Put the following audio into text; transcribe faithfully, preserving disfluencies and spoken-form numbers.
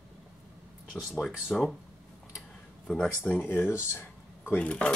Just like so. The next thing is clean your bezel.